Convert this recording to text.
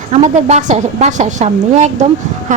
আমাদের বাসার সামনে একদম।